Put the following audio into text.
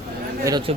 এটা হচ্ছে।